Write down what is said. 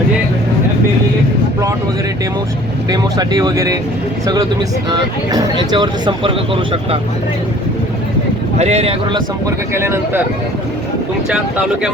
म्हणजे या पेरलेले प्लॉट वगैरे डेमोसाठी वगैरे सगळं तुम्ही याच्यावरती संपर्क करू शकता. हरिहरी ॲग्रोला संपर्क केल्यानंतर तुमच्या तालुक्या.